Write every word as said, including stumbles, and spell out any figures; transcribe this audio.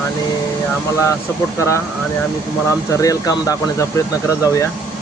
आणि आम्हाला सपोर्ट करा आणि आम्ही तुम्हाला आमचं रिअल काम दाखवण्याचा प्रयत्न करत जाऊया.